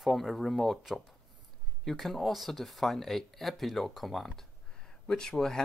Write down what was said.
Perform a remote job. You can also define a epilog command, which will